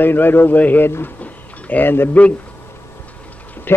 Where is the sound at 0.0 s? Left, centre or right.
Left.